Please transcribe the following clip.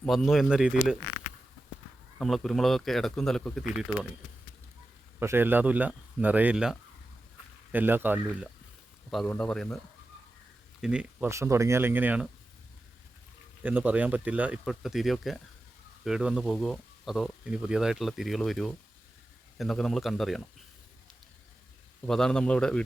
വന്നു എന്ന രീതിയിൽ നമ്മൾ കുരുമുളകൊക്കെ ഇടക്കും തലക്കൊക്കെ തിരിയിട്ട് തുടങ്ങി. പക്ഷേ എല്ലാതും ഇല്ല, നിറയില്ല, എല്ലാ കാലിലും ഇല്ല. അപ്പോൾ അതുകൊണ്ടാണ് പറയുന്നത്, ഇനി വർഷം തുടങ്ങിയാൽ എങ്ങനെയാണ് എന്ന് പറയാൻ പറ്റില്ല. ഇപ്പോഴത്തെ തിരിയൊക്കെ കേടുവന്ന് പോകുമോ അതോ ഇനി പുതിയതായിട്ടുള്ള തിരികൾ വരുമോ എന്നൊക്കെ നമ്മൾ കണ്ടറിയണം. അപ്പോൾ അതാണ് നമ്മളിവിടെ.